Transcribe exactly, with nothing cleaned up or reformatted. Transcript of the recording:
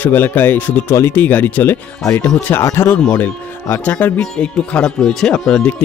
এলাকায় শুধু ট্রলিতেই গাড়ি চলে। আর এটা হচ্ছে আঠারোর মডেল। আর চাকার বিট একটু খারাপ রয়েছে, আপনারা দেখতে।